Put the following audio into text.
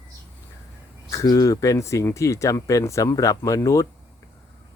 คือเป็นสิ่งที่จำเป็นสำหรับมนุษย์